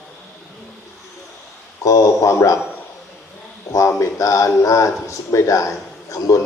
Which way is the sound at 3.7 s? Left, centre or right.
Left.